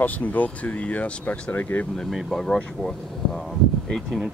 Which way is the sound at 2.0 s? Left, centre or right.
Centre.